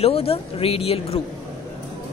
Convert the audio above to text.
Below the radial groove.